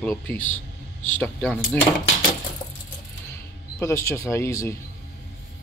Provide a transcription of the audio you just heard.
A little piece stuck down in there. But that's just how easy.